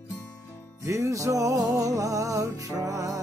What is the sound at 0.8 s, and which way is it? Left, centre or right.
Music, right.